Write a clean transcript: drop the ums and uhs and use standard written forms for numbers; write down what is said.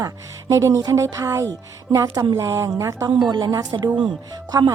ในเดือนนี้ท่านได้ไพ่นาคจำแลง นาคต้องมนและนาคสะดุ้งความหมาย